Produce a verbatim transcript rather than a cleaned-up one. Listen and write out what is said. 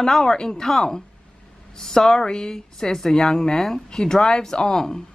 An hour in town. Sorry, says the young man. He drives on.